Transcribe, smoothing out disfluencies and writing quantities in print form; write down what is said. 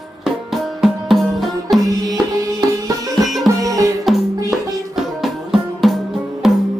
বহুদিনের পীড়িত গো বন্ধু।